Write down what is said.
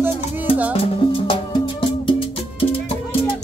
De mi vida.